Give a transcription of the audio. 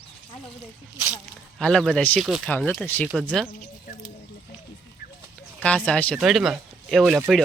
હાલો બધા શીકુ ખાવાનું જતો, શીકુ જ કાસા હશે થોડીમાં. એવું લે પડ્યો.